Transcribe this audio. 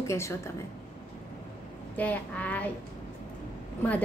કહેશો તમે? કે આ.